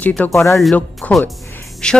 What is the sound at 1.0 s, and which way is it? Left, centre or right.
Speech, left.